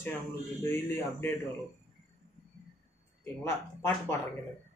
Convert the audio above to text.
உங்களுக்கு daily update வரும். ஓகேங்களா? பாட்டு பாடுறேங்க.